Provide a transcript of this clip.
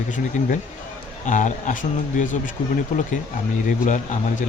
দেখে শুনে কিনবেন। আর আসন্ন 2024 কুরবানি উপলক্ষে আমি রেগুলার আমার।